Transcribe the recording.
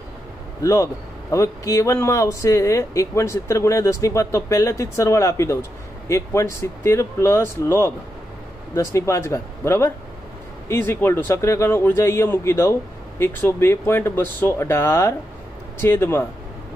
Log. હવે કે વનમાં આવશે 1.70 ગુણ્યા 10ની 5, તો પહેલેથી જ સરવાળા આપી દઉં છું. 1.70 પ્લસ લોગ 10ની 5 ઘાત, બરાબર? Is equal to સક્રિયકરણ ઉર્જા એ મૂકી દઉં, 102.218 છેદમાં.